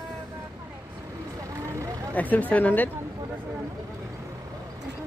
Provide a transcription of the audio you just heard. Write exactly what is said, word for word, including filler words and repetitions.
X U V seven hundred.